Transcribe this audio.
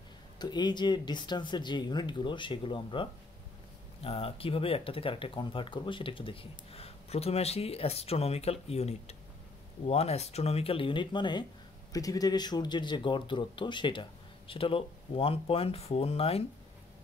তো এই যে ডিস্টেন্সের যে ইউনিটগুলো, সেগুলো আমরা কিভাবে একটা থেকে আরেকটা কনভার্ট করব সেটা একটু দেখি। প্রথমে আসি astronomical unit. One astronomical unit মানে পৃথিবী থেকে সূর্যের যে গড় দূরত্ব সেটা হলো 1.49।